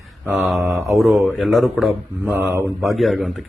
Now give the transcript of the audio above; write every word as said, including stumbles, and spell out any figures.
ಅವರು ಎಲ್ಲರೂ ಕೂಡ ಒಂದು ಭಾಗಿಯಾಗುವಂತ.